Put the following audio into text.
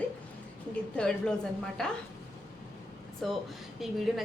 ఇంక ఇది third blouse అనమాట. సో ఈ వీడియో.